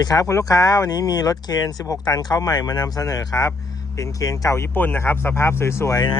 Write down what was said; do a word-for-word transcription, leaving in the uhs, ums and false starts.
สดีครับคุณลูกค้าวันนี้มีรถเครน สิบหก ตันเข้าใหม่มานำเสนอครับ เป็นเครนเก่าญี่ปุ่นนะครับ สภาพสวยๆนะ